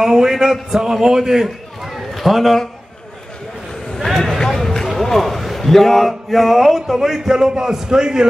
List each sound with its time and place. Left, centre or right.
0.0 s a man's voice: centre
2.0 s a sound: centre
4.5 s a man's voice: centre; by 8.3 s right